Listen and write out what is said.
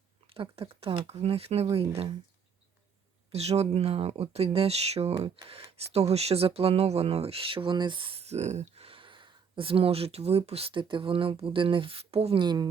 Так, в них не вийде. Жодна, от йде, що з того, що заплановано, що вони зможуть випустити, воно буде не в повній.